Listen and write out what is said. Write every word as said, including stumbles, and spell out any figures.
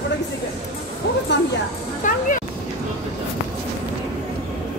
Bang ya.